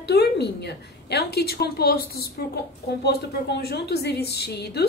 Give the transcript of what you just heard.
Turminha. É um kit composto por conjuntos e vestidos.